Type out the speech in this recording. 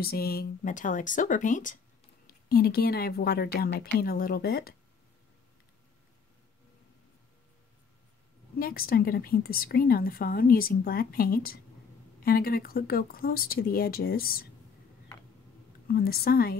Using metallic silver paint. And again, I've watered down my paint a little bit. Next, I'm going to paint the screen on the phone using black paint, and I'm going to go close to the edges on the side.